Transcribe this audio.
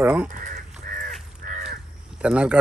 பழம் தென்னார்காடு.